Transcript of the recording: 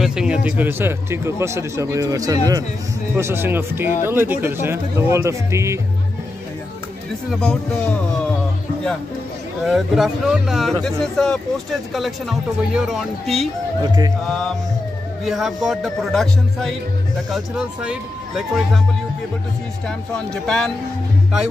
Everything यहाँ दिएको रहेछ, टीको कसरी चाहिँ अब उयो गर्छ भनेर, processing of T डल्लै दिएको रहेछ यहाँ, the world of tea. This is about the, yeah. Good afternoon. This is a postage collection out over here on tea. Okay. We have got the production side, the cultural side. Like for example, you'll be able to see stamps on Japan, Taiwan.